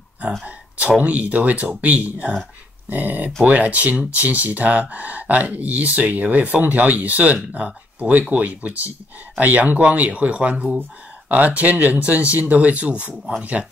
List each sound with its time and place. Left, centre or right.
0.5 s speech: right